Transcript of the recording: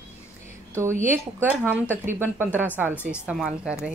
तो ये कुकर हम तकरीबन 15 साल से इस्तेमाल कर रहे।